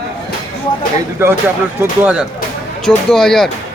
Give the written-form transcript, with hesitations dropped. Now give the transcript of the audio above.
এই দুটো হচ্ছে আপনার 14,000। 14,000।